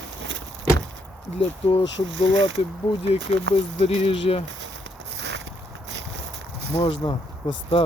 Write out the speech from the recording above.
Для того, щоб долати будь-яке бездоріжжя, можна поставити.